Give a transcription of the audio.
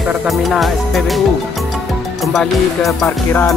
Pertamina SPBU kembali ke parkiran.